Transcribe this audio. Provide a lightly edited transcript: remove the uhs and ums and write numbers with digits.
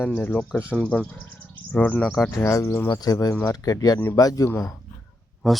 અને લોકેશન પણ રોડના કાંઠે આવ્યું માથે ભાઈ, માર્કેટ યાર્ડની બાજુમાં.